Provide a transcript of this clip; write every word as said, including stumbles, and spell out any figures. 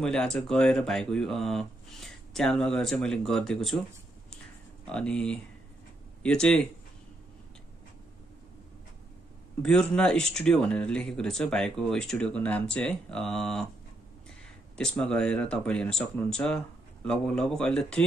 मैले आज गएर भाइको च्यानलमा गएर चाहिँ मैले गरिदिएको छु। अनि यो चाहिँ ब्युर्ना स्टुडियो भनेर लेखेको रहेछ भाइको स्टुडियोको नाम चाहिँ है। त्यसमा गएर तपाईँले हेर्न सक्नुहुन्छ। लगभग लगभग अहिले थ्री।